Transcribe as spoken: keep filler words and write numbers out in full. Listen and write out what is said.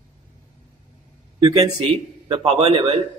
You can see the power level.